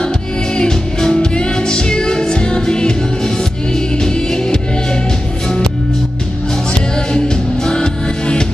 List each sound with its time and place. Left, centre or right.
0.6 s music: centre
7.1 s music: centre